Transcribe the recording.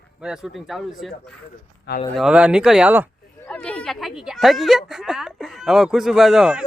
બધા શૂટિંગ ચાલુ જ છે. હાલો તો હવે નીકળી, હાલો. થાકી ગયા હવે ખુશુભા જો.